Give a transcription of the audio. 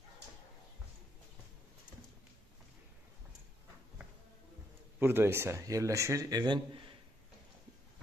Burada isə yerləşir evin.